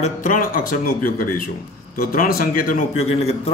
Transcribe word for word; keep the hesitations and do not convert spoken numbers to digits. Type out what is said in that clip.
ત્રણ અક્ષરનો ઉપયોગ કરીશું. તો ત્રણ સંકેતોનો ઉપયોગ એટલે કે.